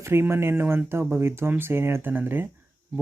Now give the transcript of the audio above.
Freeman ಎನ್ನುವಂಥ ಒಬ್ಬ ವಿದ್ವಾಂಸ ಏನು ಹೇಳ್ತಾನಂದರೆ,